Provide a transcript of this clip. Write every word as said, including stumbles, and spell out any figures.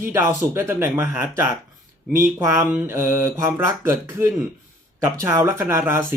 ที่ดาวศุกร์ได้ตำแหน่งมหาจักรมีความเอ่อความรักเกิดขึ้นกับชาวลัคนาราศี